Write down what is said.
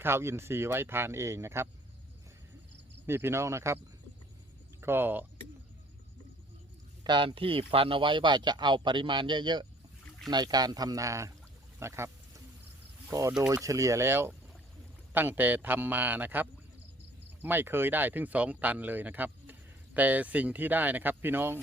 ข้าวอินทรีย์ไว้ทานเองนะครับ นี่พี่น้องนะครับ ก็ การที่ฟันเอาไว้ว่าจะเอาปริมาณเยอะๆในการทำนานะครับ ก็โดยเฉลี่ยแล้วตั้งแต่ทำมานะครับ ไม่เคยได้ถึง2 ตันเลยนะครับ แต่สิ่งที่ได้นะครับพี่น้อง